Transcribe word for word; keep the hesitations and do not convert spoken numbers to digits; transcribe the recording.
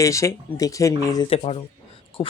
এসে দেখে নিয়ে যেতে পারো। খুব।